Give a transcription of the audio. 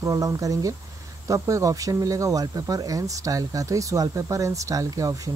Scroll down करेंगे तो आपको एक ऑप्शन मिलेगा wallpaper and style का। तो इस wallpaper and style के ऑप्शन।